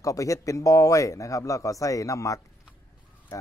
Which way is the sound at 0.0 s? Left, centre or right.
Left.